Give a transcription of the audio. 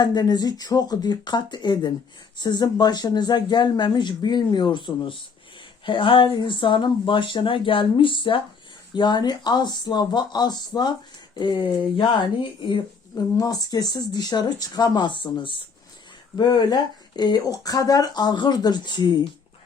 Kendinizi çok dikkat edin. Sizin başınıza gelmemiş bilmiyorsunuz. Her insanın başına gelmişse yani asla ve asla yani maskesiz dışarı çıkamazsınız. Böyle o kadar ağırdır ki.